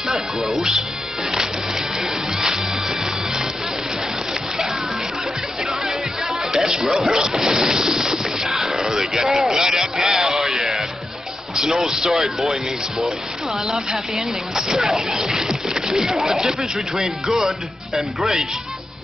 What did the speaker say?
Not gross. That's gross. Oh, they got the blood up now. Oh, yeah. It's an old story, boy meets boy. Well, I love happy endings. The difference between good and great.